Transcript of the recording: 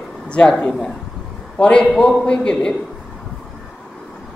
জাগে না। পরে হোক হয়ে গেলে।